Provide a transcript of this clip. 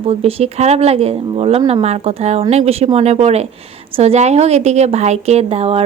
বহুত বেশি খারাপ লাগে, বললাম না মার কথা অনেক বেশি মনে পড়ে। সো যাই হোক, এদিকে ভাইকে দেওয়ার।